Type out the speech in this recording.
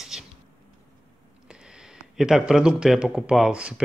Итак, продукты я покупал в